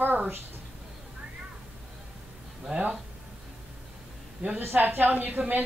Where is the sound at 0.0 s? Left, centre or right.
Right.